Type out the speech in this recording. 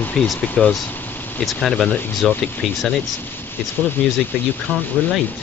Piece because it's kind of an exotic piece, and it's full of music that you can't relate.